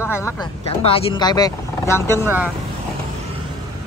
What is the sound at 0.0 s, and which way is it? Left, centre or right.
Speech, centre.